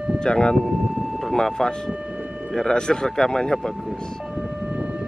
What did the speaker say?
Jangan bernafas biar hasil rekamannya bagus.